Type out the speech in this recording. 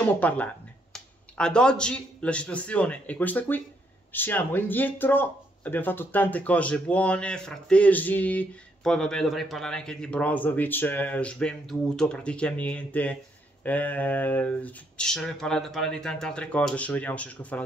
Parlarne. Ad oggi la situazione è questa qui, siamo indietro, abbiamo fatto tante cose buone, Frattesi, poi vabbè dovrei parlare anche di Brozovic, svenduto praticamente, ci sarebbe da parlare di tante altre cose, adesso vediamo se riesco a fare.